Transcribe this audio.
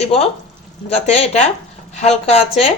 দিব যাতে এটা হালকা আছে।